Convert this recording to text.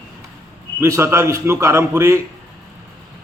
मी स्वतः विष्णू कारमपुरी.